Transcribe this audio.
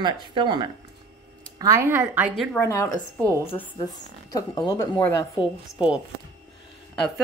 Much filament. I did run out of spools. This took a little bit more than a full spool of